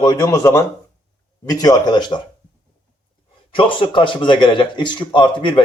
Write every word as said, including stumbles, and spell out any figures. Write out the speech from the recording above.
Koyduğumuz zaman bitiyor arkadaşlar. Çok sık karşımıza gelecek x küp artı bir ve